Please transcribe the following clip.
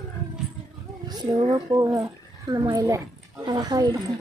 ஸ்லோவாக போவோம். அந்த மயிலை அழகாக இருக்கும்.